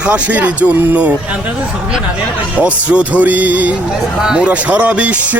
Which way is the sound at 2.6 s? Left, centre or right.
Right.